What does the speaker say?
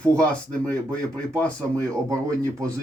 Фугасними боєприпасами оборонні позиції.